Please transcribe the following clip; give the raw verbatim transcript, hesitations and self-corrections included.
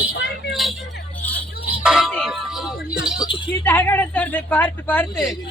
இந்த அழகான தோட்டத்தை பார்த்து பார்த்து.